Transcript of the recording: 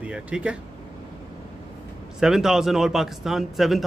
दिया है, ठीक है। 7,000 ऑल पाकिस्तान, 7,000।